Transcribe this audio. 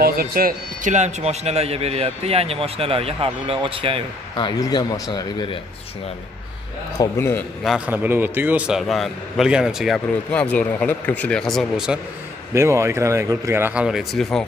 Hozircha ikkilamchi mashinalarga beryapti, yangi mashinalarga hali ular ochgan yo'q. Ha, yurgan mashinalarga beryapti, tushunarli. Xo'p, buni narxini bilib o'tdik, do'stlar. Man bilganimcha gapirib o'tdim, обзор ini qilib, ko'pchilikka qiziq bo'lsa, bemalol ekranda ko'rib turgan raqamlarga telefon.